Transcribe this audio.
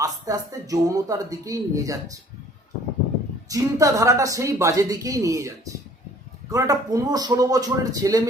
আস্তে আস্তে যৌনতার দিকেই নিয়ে যাচ্ছে, চিন্তাধারাটা সেই বাজে দিকেই নিয়ে যাচ্ছে। কারণ একটা 15-16 বছরের ছেলে।